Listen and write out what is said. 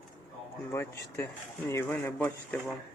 Бачите, ні, ви не бачите, вам.